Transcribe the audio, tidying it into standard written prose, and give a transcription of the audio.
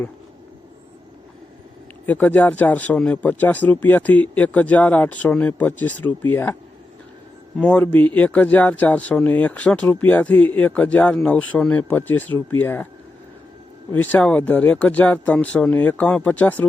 1450 રૂપિયાથી 1825 રૂપિયા. મોરબી 1461 રૂપિયાથી 1925 રૂપિયા. વિસાવદર 1351 50.